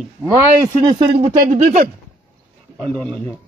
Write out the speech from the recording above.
Mooy suñu sëriñ bu tedd bii tëdd. Àndoon nañu.